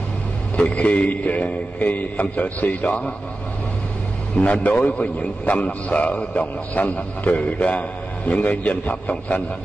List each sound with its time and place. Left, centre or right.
0.6 s a man's voice: left
4.4 s a man's voice: left